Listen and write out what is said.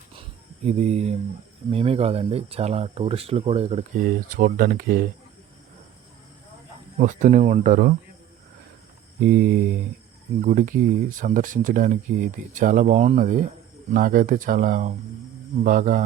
ఇది మేమే కాదండి, చాలా టూరిస్టులు కూడా ఇక్కడికి చూడడానికి వస్తూనే ఉంటారు. ఈ గుడికి సందర్శించడానికి ఇది చాలా బాగున్నది. నాకైతే చాలా బాగా.